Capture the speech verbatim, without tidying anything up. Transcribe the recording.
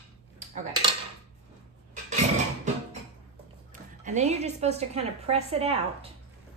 Okay. And then you're just supposed to kind of press it out.